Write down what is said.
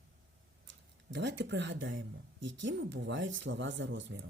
Давайте пригадаємо, якими бувають слова за розміром.